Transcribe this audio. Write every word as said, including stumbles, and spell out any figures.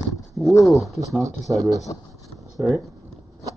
Whoa, just knocked you sideways. Sorry.